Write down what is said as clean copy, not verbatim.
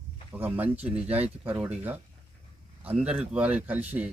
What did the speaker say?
ఒక మంచి నిజాయితీ పరుడిగా అందరి ద్వారా కలిసి.